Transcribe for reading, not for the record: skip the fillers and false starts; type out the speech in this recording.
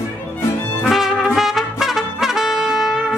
(no speech)